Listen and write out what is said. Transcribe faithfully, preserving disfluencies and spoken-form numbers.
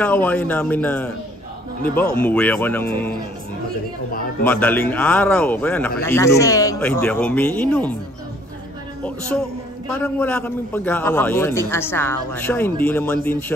Aawayin namin na, di ba, umuwi ako ng madaling araw, o kaya nakainom. Nalasing. Ay, hindi ako umiinom. O, so, parang wala kaming pag-aawayan. Makabuting asawa. Siya, hindi naman din siya.